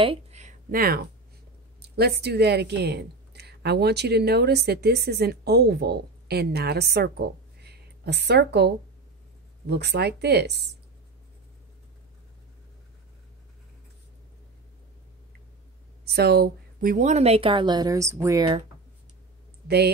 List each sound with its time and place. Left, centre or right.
0.0 s a sound: right
1.8 s a woman's voice: right
16.1 s a woman's voice: right; by 18.6 s centre